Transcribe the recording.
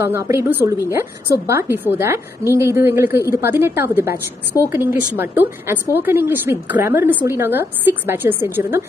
அப்படின்னு சொல்லுவீங்க. So but before that, நீங்க இது எங்களுக்கு இது 18வது batch spoken English மட்டும் and spoken English with கிராமர்னு சொல்லி நாங்க 6 பேட்சஸ் செஞ்சிருந்தோம்.